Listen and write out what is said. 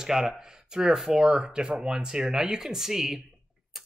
Got a 3 or 4 different ones here. Now you can see